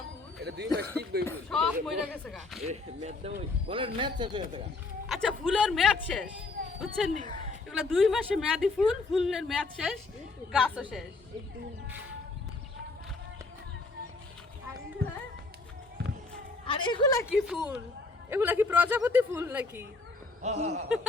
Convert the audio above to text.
এটা 2 মাস টিকবে। সব মরে গেছে গা। বলেন ম্যাচ শেষ হয়ে গেছে। আচ্ছা, ফুলের মেয়াদ শেষ, বুঝছেন নি? এগুলা 2 মাসে মেয়াদি ফুল, ফুলের মেয়াদ শেষ, গাছও শেষ। আর এগুলা কি ফুল? এগুলা কি প্রজাপতি ফুল নাকি?